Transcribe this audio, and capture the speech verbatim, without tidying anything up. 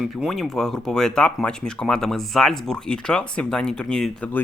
Чемпіонів, груповий етап, матч між командами Зальцбург і Челсі. В даній турнірній таблиці.